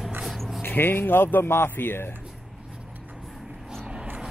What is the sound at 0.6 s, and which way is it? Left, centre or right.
Speech, left.